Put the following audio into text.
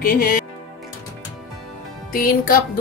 हैं। 3 कप।